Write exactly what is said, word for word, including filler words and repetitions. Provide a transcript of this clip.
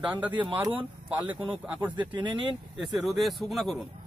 ডান্ডা দিয়ে মারুন, পারলে কোনো আকর্ষ দিয়ে টেনে নিন, এসে রোদে শুকনা করুন।